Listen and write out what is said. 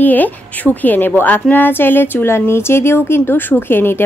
দিয়ে শুকিয়ে নেব। আপনারা চাইলে চুলার নিচে দিয়েও কিন্তু শুকিয়ে নিতে